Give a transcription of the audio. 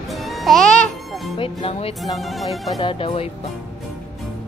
Eh! Wait lang, wait lang. Way pa, dada, way pa.